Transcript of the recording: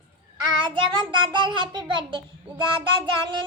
আজ আমার দাদার হ্যাপি বার্থডে। দাদা জানে।